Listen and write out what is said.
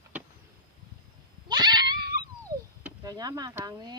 เจ้าย้ำมาข้างนี้